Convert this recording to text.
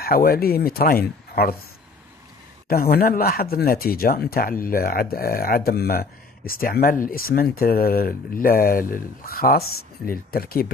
حوالي مترين عرض. هنا نلاحظ النتيجة نتاع عدم استعمال الإسمنت الخاص للتركيب.